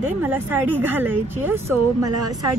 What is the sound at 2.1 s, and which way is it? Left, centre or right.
Speech, right.